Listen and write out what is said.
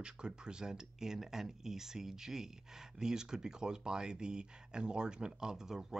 Which could present in an ECG. These could be caused by the enlargement of the right